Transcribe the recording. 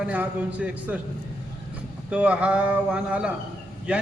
आणि हा 261 तो हा वाहन आला. या.